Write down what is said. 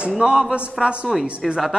Novas frações, exatamente.